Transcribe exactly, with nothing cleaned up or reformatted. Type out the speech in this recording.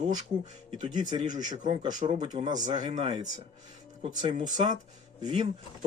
Дошку, і тоді ця ріжуча кромка, що робить? Вона загинається. Так от цей мусат, він.